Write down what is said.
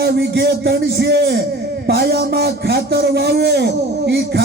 વીઘે 300 પાયામાં ખાતર વાવો. ઈ.